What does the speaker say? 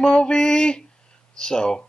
Movie. So.